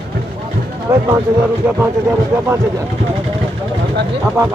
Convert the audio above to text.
ભાઈ, 5000 રૂપિયા, 5000 રૂપિયા, 5000.